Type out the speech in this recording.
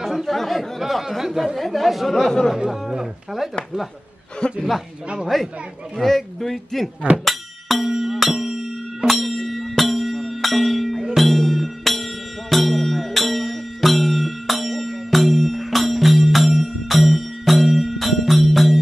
ल, ल, अब है, 1, 2, 3।